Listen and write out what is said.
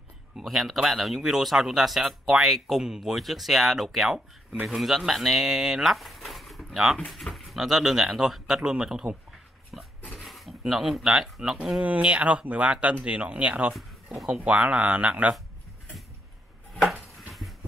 Hẹn các bạn ở những video sau chúng ta sẽ quay cùng với chiếc xe đầu kéo, mình hướng dẫn bạn ấy lắp. Đó, nó rất đơn giản thôi, cất luôn vào trong thùng. Nó cũng, đấy, nó cũng nhẹ thôi, 13 cân thì nó cũng nhẹ thôi, cũng không quá là nặng đâu.